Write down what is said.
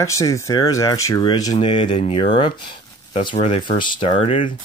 Actually, fairs actually originated in Europe. That's where they first started.